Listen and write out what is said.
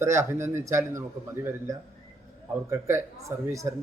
എത്ര അഭിനന്ദിച്ചാലും നമുക്ക് മതി വരില്ല. അവർക്കൊക്കെ സർവേശ്വരൻ.